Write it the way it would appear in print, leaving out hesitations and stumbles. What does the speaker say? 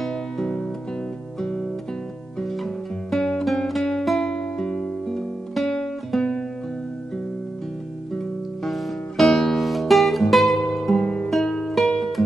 (no speech)